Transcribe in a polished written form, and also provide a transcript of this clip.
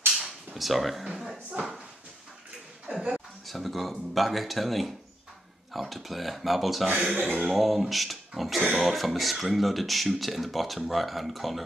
It's alright. Let's have a go at Bagatelli. How to play. Marbles are launched onto the board from a spring-loaded shooter in the bottom right-hand corner.